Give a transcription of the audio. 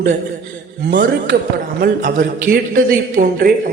மறுக்கப்படாமல் அவர் கேட்டதை போன்றே.